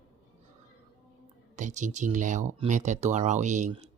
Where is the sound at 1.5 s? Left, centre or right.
Right.